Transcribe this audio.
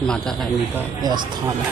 माता रानी का यह स्थान है।